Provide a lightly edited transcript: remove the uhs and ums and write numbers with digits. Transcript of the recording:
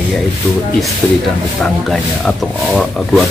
Yaitu istri dan tetangganya atau keluarga.